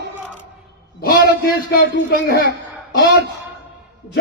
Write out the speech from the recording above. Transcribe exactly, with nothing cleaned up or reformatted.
भारत देश का अटूट अंग है। आज।